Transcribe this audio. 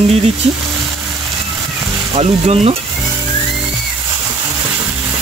দিয়ে দিচ্ছি আলুর জন্য।